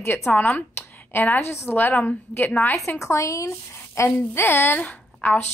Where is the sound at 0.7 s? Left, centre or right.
Left.